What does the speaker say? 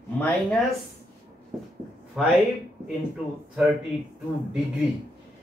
Minus 5 into 32 degree.